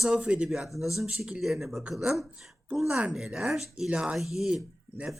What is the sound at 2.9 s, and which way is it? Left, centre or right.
Speech, centre.